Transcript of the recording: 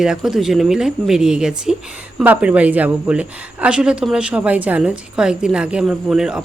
দেখো দুজনে মিলে বেরিয়ে গেছি বাপের বাড়ি যাব বলে। আসলে তোমরা সবাই জানো যে কয়েকদিন আগে আমার বোনের